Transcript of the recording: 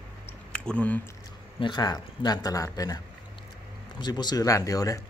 อุดหนุนแม่ค้าด้านตลาดไปนะ ผมสิบ่ซื้อร้านเดียวเด้